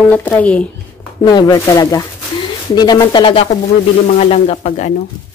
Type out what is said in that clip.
Na-try eh. Never talaga. Hindi naman talaga ako bumibili, mga langga, pag ano.